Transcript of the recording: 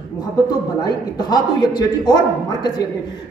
मोहब्बत भलाई, इत्तेहाद यकजहती और मरकजियत ने।